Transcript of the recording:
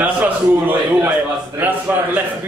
Last of Us 1, 2, Last of Us Left.